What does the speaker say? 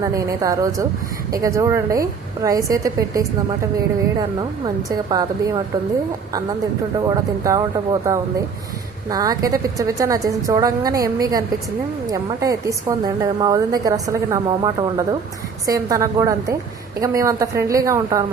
నేనైతే ఆ రోజు. ఇక చూడండి, రైస్ అయితే పెట్టేసింది అన్నమాట. వేడి వేడి అన్నం, మంచిగా పాత బియ్యం అట్టుంది. అన్నం తింటుంటే కూడా తింటా ఉంటే పోతా ఉంది. నాకైతే పిచ్చ పిచ్చ నచ్చేసింది. చూడంగానే ఎమ్మీ కనిపించింది, ఎమ్మటే తీసుకుందండి. మా వదిన దగ్గర అసలుకి నా మొహమాటం ఉండదు, సేమ్ తనకు కూడా అంతే. ఇక మేమంత ఫ్రెండ్లీగా ఉంటాం.